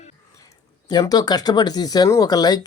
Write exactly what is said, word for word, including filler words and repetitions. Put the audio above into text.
ఎంతో కష్టపడి తీశాను. ఒక లైక్.